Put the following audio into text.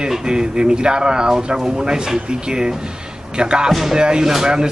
De emigrar a otra comuna y sentí que acá donde hay una real.